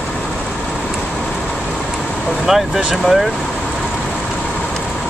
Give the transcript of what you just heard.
Or the night vision mode.